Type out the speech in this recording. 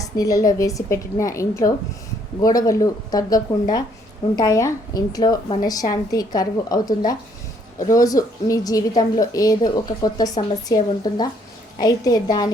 నీళ్ళలో వేసి పెట్టిన ఇంట్లో గొడవలు తగ్గకుండా ఉంటాయా? ఇంట్లో మనశ్శాంతి కరువు అవుతుందా? రోజు మీ జీవితంలో ఏదో ఒక కొత్త సమస్య ఉంటుందా? అయితే దాని.